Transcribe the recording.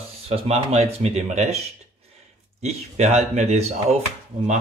Was machen wir jetzt mit dem Rest? Ich behalte mir das auf und mache.